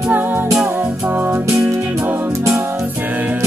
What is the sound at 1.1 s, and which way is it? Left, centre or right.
Music, right.